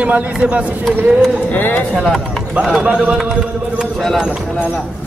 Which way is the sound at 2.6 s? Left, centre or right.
Centre.